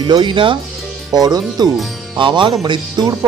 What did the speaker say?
না, পরন্তু আমার মৃত্যুর।